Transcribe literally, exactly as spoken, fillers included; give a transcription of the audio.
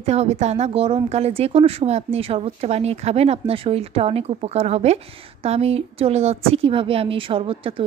হবে তা না, গরমকালে যে কোনো সময় আপনি এই শরবতটা বানিয়ে খাবেন, আপনার শরীরটা অনেক উপকার হবে। তো আমি চলে যাচ্ছি কিভাবে আমি এই শরবতটা তৈরি।